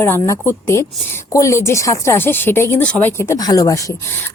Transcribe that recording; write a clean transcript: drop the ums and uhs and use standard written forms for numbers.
রান্না করলে যে স্বাদটা আসে সেটাই কিন্তু সবাই খেতে ভালোবাসে।